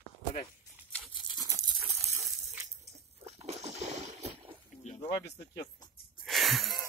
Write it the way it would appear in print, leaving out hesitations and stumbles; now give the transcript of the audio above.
Подай. Давай без кокетства.